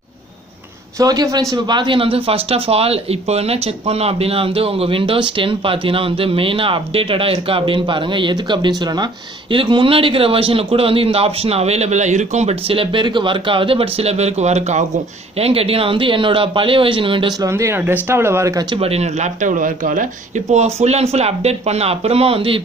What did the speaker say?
So okay friends, இப்போ பார்த்தீங்கன்னா வந்து first of all இப்போ என்ன செக் பண்ணோம் அப்படின்னா வந்து உங்கள் விண்டோஸ் 10 பார்த்தீங்கன்னா வந்து மெயினாக அப்டேட்டடாக இருக்கா அப்படின்னு பாருங்கள். எதுக்கு அப்படின்னு சொல்லணும்னா இதுக்கு முன்னாடி இருக்கிற வெர்ஷனில் கூட வந்து இந்த ஆப்ஷன் அவைலபிளாக இருக்கும். பட் சில பேருக்கு ஒர்க் ஆகுது, பட் சில பேருக்கு ஒர்க் ஆகும். ஏன் கேட்டிங்கன்னா வந்து என்னோட பழைய வெர்ஷன் விண்டோஸில் வந்து என்னோட டெஸ்க்டாப்பில் ஒர்க் ஆச்சு, பட் என்னோட லேப்டாப்பில் ஒர்க் ஆகல. இப்போது full and full update பண்ண அப்புறமா வந்து.